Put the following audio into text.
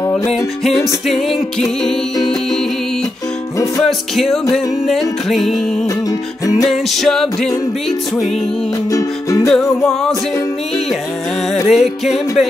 Calling him Stinky. First killed and then cleaned, and then shoved in between the walls in the attic and